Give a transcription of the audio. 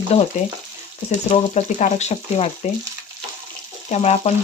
होते, तसेच रोगप्रतिकारक शक्ती वाढते. त्यामुळे आपण.